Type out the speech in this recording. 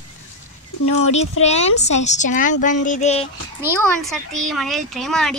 ನೋಡಿ ಫ್ರೆಂಡ್ಸ್, ಎಷ್ಟು ಚೆನ್ನಾಗಿ ಬಂದಿದೆ. ನೀವು ಒಂದ್ಸತಿ ಮನೇಲಿ ಟ್ರೈ ಮಾಡಿ.